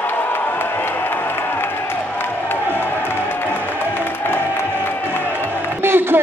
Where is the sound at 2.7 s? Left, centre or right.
Left.